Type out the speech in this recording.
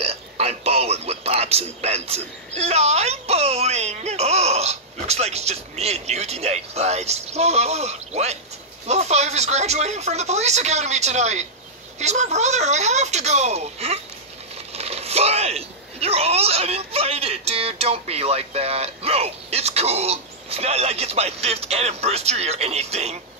I'm bowling with Pops and Benson. Lawn bowling! Oh, looks like it's just me and you tonight, Fives. Oh. What? Little Five is graduating from the police academy tonight. He's my brother. I have to go. Fine! You're all uninvited! Dude, don't be like that. No, it's cool. It's not like it's my 5th anniversary or anything.